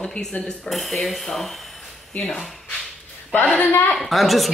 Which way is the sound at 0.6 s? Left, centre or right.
Centre.